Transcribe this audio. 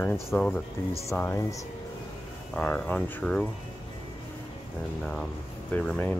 Though that these signs are untrue, and they remain.